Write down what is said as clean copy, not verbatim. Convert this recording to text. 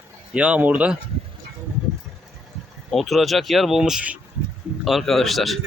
Yağmurda oturacak yer bulmuş arkadaşlar.